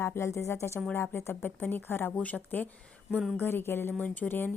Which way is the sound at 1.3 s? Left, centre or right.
Left.